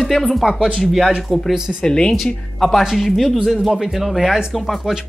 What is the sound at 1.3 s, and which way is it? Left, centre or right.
Speech, centre.